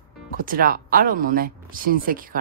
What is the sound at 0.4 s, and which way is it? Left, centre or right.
Speech, centre.